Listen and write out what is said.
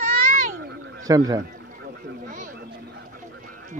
Same, same.